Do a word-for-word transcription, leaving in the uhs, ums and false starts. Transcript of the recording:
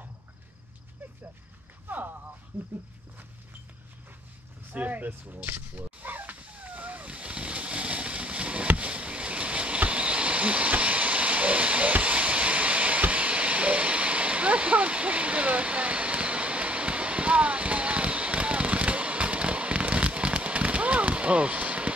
He said, oh. All Let's see if right. this one will explode. This one's sticking to the thing. Oh, no, oh, Oh.